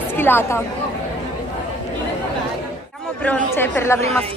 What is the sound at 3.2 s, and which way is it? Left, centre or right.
A woman's voice, centre.